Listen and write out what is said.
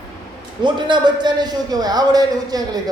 ઊંટના બચ્ચાને શું કહેવાય? આવડે એને ઊંચી આંગળી.